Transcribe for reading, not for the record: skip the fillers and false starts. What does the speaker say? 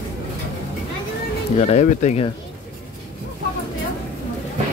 You got everything here.